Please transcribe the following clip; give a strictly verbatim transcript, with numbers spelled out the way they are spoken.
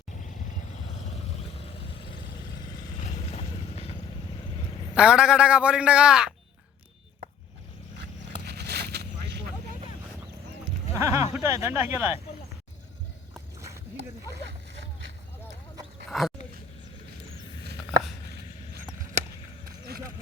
टाका टाका टाका, बॉलिंग टाका. कुठं आहे? दंडा केलाय.